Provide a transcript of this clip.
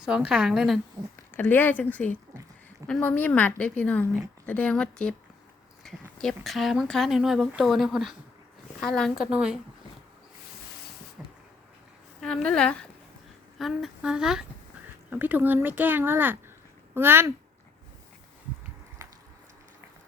สองข้างเลยนั่น คันเลียจังซี่ มันบ่มีหมัดเด้พี่น้องเนี่ย แสดงว่าเจ็บ เจ็บขา บางขาน้อยๆ บางโตเนี่ยพุ้นน่ะ ขาหลังก็น้อย งามนั่นเหรอ อันมาซะ พี่ถุงเงินไม่แกล้งแล้วล่ะ ถุงเงิน